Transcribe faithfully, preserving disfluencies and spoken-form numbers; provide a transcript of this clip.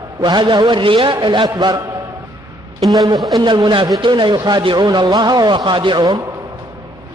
وهذا هو الرياء الأكبر. إن المنافقين يخادعون الله وهو خادعهم.